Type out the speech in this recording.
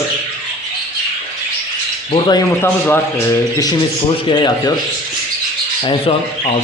Burada yumurtamız var. Dişimiz kuluçkaya yatıyor. En son